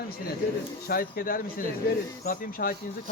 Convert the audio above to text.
Misiniz? Şahitlik eder misiniz? Rabbim şahitliğinizi.